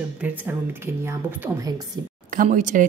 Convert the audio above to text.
ვერ წარმომიდგენია, ამბობს ტომ ჰენქსი. გამოიწერეთ.